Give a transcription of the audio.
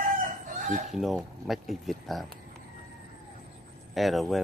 Vikino Made in Việt Nam RV.